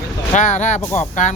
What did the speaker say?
ถ้าประกอบการ